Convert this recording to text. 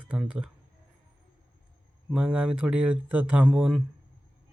त्यांचं. मग आम्ही थोडी वेळ तिथं थांबून.